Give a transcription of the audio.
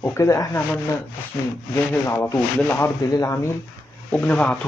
وكده إحنا عملنا تصميم جاهز على طول للعرض للعميل وبنبعته.